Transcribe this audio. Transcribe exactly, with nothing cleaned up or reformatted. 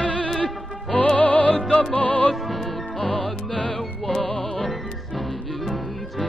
こだます金は信じ。